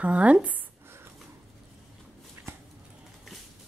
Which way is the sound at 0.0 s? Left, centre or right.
Centre.